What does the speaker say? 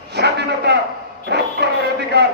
স্বাধীনতা ভোগ করার অধিকার।